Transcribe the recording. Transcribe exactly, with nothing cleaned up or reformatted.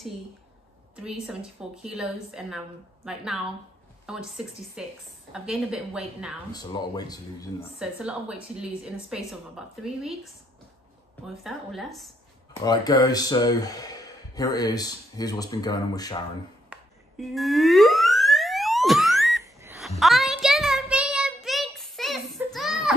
three seventy-four kilos, and I'm like now I went to sixty-six. I've gained a bit of weight now. It's a lot of weight to lose, isn't it? So it's a lot of weight to lose in a space of about three weeks, or if that, or less. All right, guys, so here it is. Here's what's been going on with Sharon. I'm gonna be a big sister.